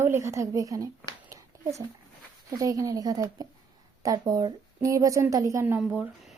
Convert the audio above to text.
লেখা থাকবে এখানে, ঠিক আছে, সেটা এখানে লেখা থাকবে। তারপর নির্বাচন তালিকার নম্বর।